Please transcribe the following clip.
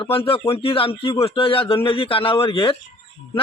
सरपंच कोणतीच आमची गोष्ट या जनतेची कानावर घेत.